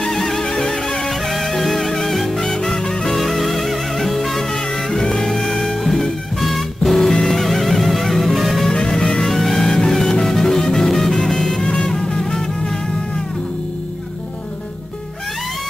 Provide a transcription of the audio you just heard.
(no speech)